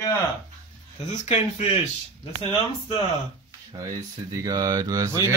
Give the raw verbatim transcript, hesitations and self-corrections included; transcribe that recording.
Ja, das ist kein Fisch. Das ist ein Hamster. Scheiße, Digga, du hast recht.